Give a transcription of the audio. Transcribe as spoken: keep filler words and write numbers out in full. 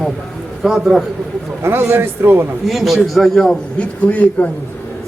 В кадрах Вона зареєстрована. Інших заяв, відкликань.